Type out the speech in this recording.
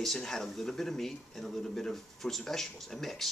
Had a little bit of meat and a little bit of fruits and vegetables, a mix.